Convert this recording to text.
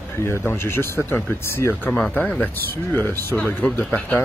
Puis donc j'ai juste fait un petit commentaire là-dessus sur le groupe de partage.